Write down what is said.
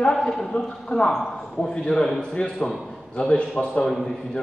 Идут к нам. По федеральным средствам задачи, поставленные федеральным.